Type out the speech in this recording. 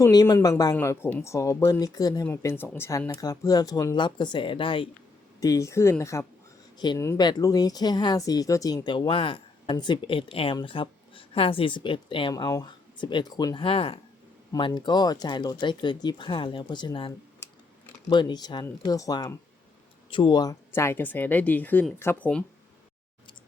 ช่วงนี้มันบางๆหน่อยผมขอเบิ้ลนิกเกิลให้มันเป็น 2 ชั้นนะครับ เพื่อทนรับกระแสได้ ดีขึ้นนะครับ เห็นแบตลูกนี้แค่ 5C ก็จริงแต่ว่าอัน 11 แอมป์นะครับ 5C 11 แอมป์เอา 11คูณ5มันก็จ่ายโหลดได้เกิน 25 แล้วเพราะฉะนั้น เบิ้ลอีกชั้นเพื่อความ ชัวร์จ่ายกระแสได้ดีขึ้นครับผม